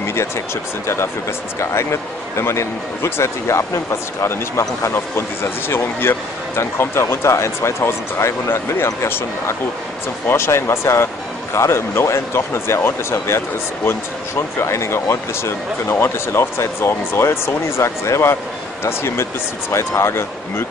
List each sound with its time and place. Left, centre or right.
0.0 s a sound: left
1.6 s speech: left
14.6 s speech: left